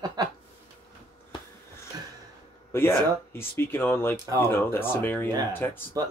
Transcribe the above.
But yeah, he's speaking on, like, you know, that Sumerian text. But